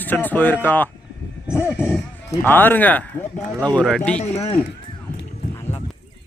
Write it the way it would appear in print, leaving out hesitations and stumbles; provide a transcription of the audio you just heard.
Distance போயிருக்கா? ஆறுங்க. நல்ல ஒரு அடி.